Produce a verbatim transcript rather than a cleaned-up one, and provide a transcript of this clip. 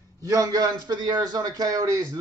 Young Guns for the Arizona Coyotes,